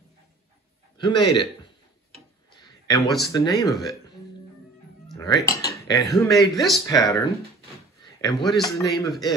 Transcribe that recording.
Who made it? And what's the name of it? All right. And who made this pattern? And what is the name of it?